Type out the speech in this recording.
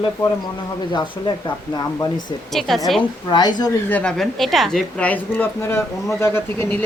পরে মনে হবে যে আসলে একটা আপনি আম্বানি সেট। ঠিক আছে। এবং প্রাইসও রিজনেবল। এটা? যে প্রাইসগুলো আপনারা অন্য জায়গা থেকে নিলে।